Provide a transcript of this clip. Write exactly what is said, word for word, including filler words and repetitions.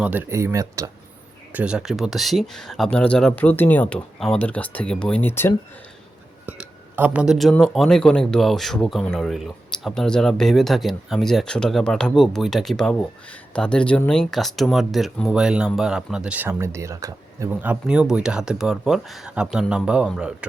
আমাদের এই ম্যাথটা। প্রিয় চাকরি প্রত্যাশী, আপনারা যারা প্রতিনিয়ত আমাদের কাছ থেকে বই নিচ্ছেন, আপনাদের জন্য অনেক অনেক দোয়া ও শুভকামনা রইল। আপনারা যারা ভেবে থাকেন আমি যে একশো টাকা পাঠাবো বইটা কি পাবো, তাদের জন্যই কাস্টমারদের মোবাইল নাম্বার আপনাদের সামনে দিয়ে রাখা, এবং আপনিও বইটা হাতে পাওয়ার পর আপনার নাম্বারও আমরা।